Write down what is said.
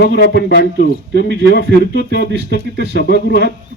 सभागृह आपण बांधतो तेव्हा मी जेव्हा फिरतो तेव्हा दिसतं की ते सभागृहात.